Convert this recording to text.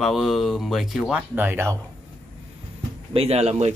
Power 10 kW đời đầu. Bây giờ là 10.